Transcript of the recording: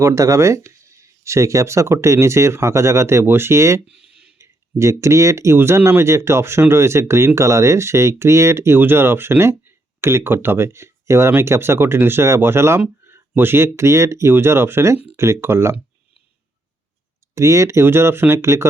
Code দেখাবে। সেই captcha কোডটি নিচের ফাঁকা জায়গাতে বসিয়ে যে ক্রিয়েট ইউজার নামে যে একটি অপশন রয়েছে গ্রিন কালারের, সেই ক্রিয়েট ইউজার অপশনে ক্লিক করতে হবে। এবার আমি ক্যাপচা কোডটি নিচের জায়গায় বসালাম, বসিয়ে ক্রিয়েট ইউজার অপশনে ক্লিক করলাম। ক্রিয়েট ইউজার অপশনে ক্লিক।